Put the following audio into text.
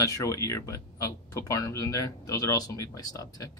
Not sure what year, but I'll put part numbers in there. Those are also made by StopTech.